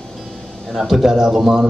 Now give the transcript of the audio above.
And I put that album on.